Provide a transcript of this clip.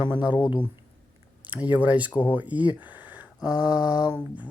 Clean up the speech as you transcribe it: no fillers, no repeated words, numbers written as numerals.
Народу єврейського. І